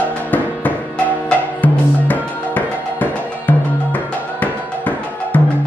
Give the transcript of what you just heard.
(no speech)